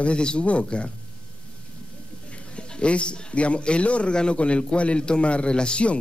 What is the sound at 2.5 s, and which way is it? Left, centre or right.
A man's voice, left.